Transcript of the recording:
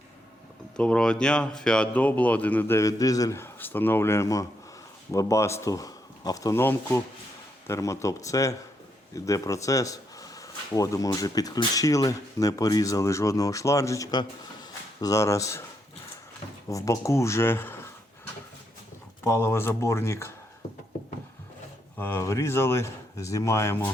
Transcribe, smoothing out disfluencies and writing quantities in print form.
Доброго дня, Fiat Doblo 1.9 дизель. Встановлюємо Webasto автономку, Термотоп C. Іде процес. Воду ми вже підключили, не порізали жодного шланжечка. Зараз в баку вже паливозаборник врізали, знімаємо.